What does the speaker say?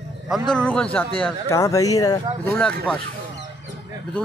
हम तो लुलूगंज से आते हैं यार। कहाँ पे ये दादा? बिदौला के पास।